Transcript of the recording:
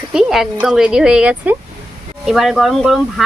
একদম রেডি হয়ে গেছে। এবারে গরম গরম ভাত।